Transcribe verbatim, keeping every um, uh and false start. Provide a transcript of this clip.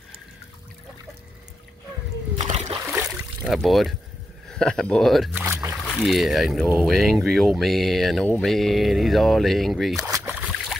Hi, bud. Hi, bud. Yeah, I know. Angry old man. Old man. He's all angry.